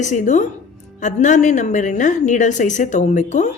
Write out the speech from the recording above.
ಇದು 16ನೇ ನಂಬರಿನ needle size ತೊಗೊಬೇಕು.